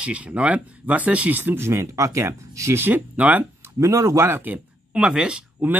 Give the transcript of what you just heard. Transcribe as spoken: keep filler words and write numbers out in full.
X, não é? Vai ser x simplesmente, ok? X, não é? Menor ou igual a quê? Uma vez, o meu